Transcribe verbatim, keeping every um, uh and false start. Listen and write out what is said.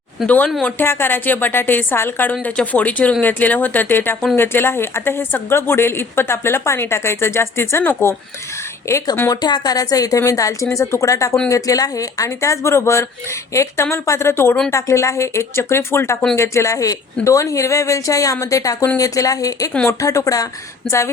दोन मोठ्या आकाराचे बटाटे साल काढून त्याच्या फोडी चिरून घेतलेलं होतं, ते टाकून घेतलेलं आहे. आता हे सगळं बुडेल इतपत आपल्याला पाणी टाकायचं, जास्तीचं नको. एक मोठ्या आकाराचा इथे मी दालचिनीचा तुकडा टाकून घेतलेला आहे आणि त्याचबरोबर एक तमालपत्र तोडून टाकलेला आहे, एक चक्री फूल टाकून घेतलेला आहे, दोन हिरव्या वेलच्या यामध्ये टाकून घेतलेला आहे, एक मोठा तुकडा जावी.